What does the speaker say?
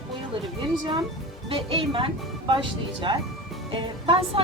Boyaları vereceğim ve Eymen başlayacak. Ben sadece